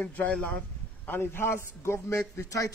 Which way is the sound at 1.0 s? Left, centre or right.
Left.